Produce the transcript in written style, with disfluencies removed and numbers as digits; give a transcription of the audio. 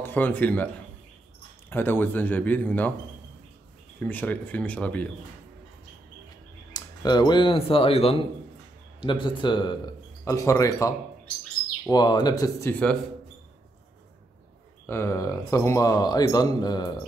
مطحون في الماء. هذا هو الزنجبيل هنا في المشربية. ولا ننسى أيضا نبتة الحريقة ونبتة التفاف، فهما أيضا.